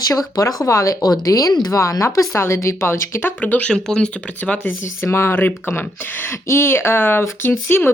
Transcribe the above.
Порахували 1, 2, написали дві палички. І так продовжуємо повністю працювати зі всіма рибками. І в кінці ми